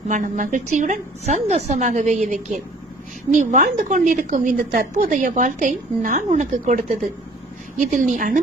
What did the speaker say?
மன மகிழ்ச்சியுடன் சந்தோஷமாகவே இதை கேள். நீ வாழ்ந்து கொண்டிருக்கும் இந்த தற்போதைய வாழ்க்கை நான் உனக்கு கொடுத்தது. இதில் நீ